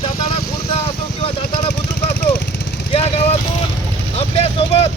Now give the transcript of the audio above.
दाताडा खुर्द असो किंवा दाताडा बुद्रुक असो, या गावातून आपल्यासोबत.